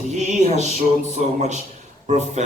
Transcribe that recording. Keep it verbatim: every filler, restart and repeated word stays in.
He has shown so much professionalism.